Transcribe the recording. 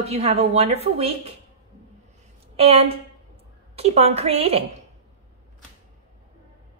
Hope you have a wonderful week and keep on creating.